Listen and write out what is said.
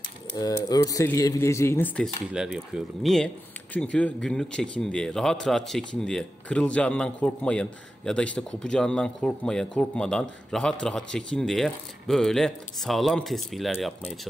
Örseleyebileceğiniz tesbihler yapıyorum. Niye? Çünkü günlük çekin diye, rahat rahat çekin diye, kırılacağından korkmayın ya da işte kopacağından korkmadan rahat rahat çekin diye böyle sağlam tesbihler yapmaya çalışıyorum.